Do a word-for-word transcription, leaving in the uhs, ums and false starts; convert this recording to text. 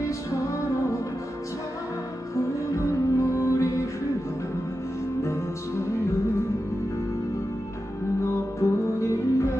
서러워 자꾸 눈물이 흘러. 내 삶은 너뿐인데.